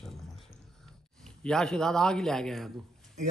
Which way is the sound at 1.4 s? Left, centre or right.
Centre.